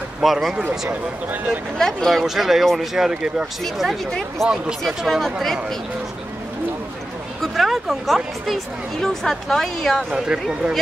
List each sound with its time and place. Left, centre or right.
0.2 s speech: centre
0.7 s speech: right
1.8 s speech: centre
7.5 s speech: centre
10.1 s speech: centre